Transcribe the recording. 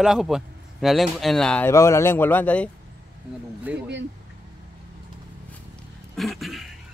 El ajo, pues. En la lengua, debajo de la lengua lo anda ahí. En el ombligo. Bien.